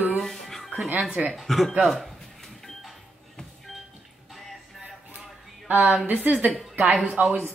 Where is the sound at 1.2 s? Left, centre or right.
Right.